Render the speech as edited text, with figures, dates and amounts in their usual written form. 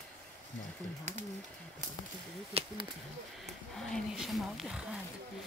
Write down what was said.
הנה, יש שם עוד אחד.